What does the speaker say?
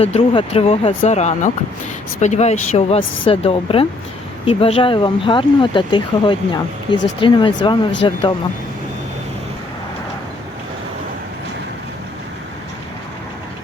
Друга тривога за ранок. Сподіваюся, що у вас все добре. І бажаю вам гарного та тихого дня. І зустрінемось з вами вже вдома.